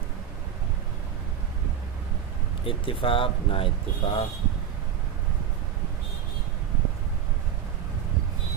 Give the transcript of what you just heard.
इत्तिफाक ना इत्तिफाक।